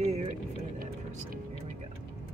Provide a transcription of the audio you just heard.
Right in front of that person. Here we go.